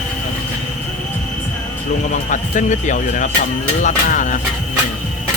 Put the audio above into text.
ลุงกำลังผัดเส้นก๋วยเตี๋ยวอยู่นะครับทำราดหน้านะนี่